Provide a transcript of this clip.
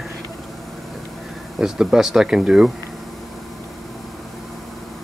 Is the best I can do.